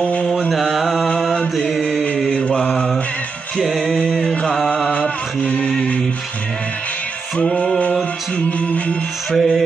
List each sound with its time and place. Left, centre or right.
0.5 s mantra: centre
2.3 s mantra: left
4.8 s music: left
7.3 s music: left
9.3 s music: centre